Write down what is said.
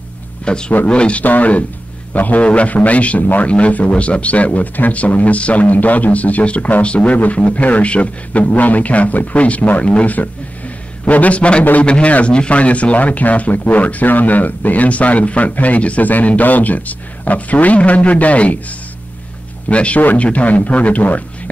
That's what really started the whole Reformation. Martin Luther was upset with Tetzel and his selling indulgences just across the river from the parish of the Roman Catholic priest Martin Luther. Well, this Bible even has, and you find this in a lot of Catholic works, here on the inside of the front page it says an indulgence of 300 days. That shortens your time in purgatory.